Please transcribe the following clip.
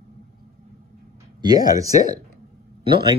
Yeah, that's it. No, I